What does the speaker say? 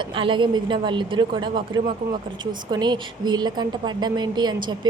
అలాగే మిథున వాళ్ళిద్దరూ కూడా ఒకరి ముఖం ఒకరు చూసుకొని వీళ్ళ కంట పడ్డం ఏంటి అని చెప్పి.